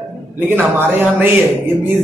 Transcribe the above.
लेकिन हमारे यहाँ नहीं है। ये 20।